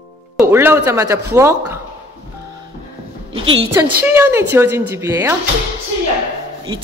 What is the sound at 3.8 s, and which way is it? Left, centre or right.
A woman's voice, centre.